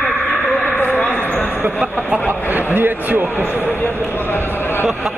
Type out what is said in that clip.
Ни о чем.